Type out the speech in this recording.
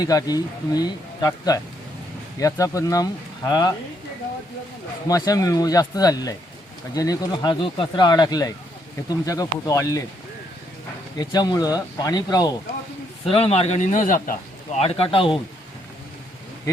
काठी तुम्ही टाकताय, याचा परिणाम हा स्मशानभूमीवर जास्त झालेला आहे का, जेणेकरून हा जो कचरा अडकला आहे, हे तुमच्याकडे फोटो आलेले आहेत. याच्यामुळं पाणी प्रवाह सरळ मार्गाने न जाता तो आडकाटा होऊन. हे.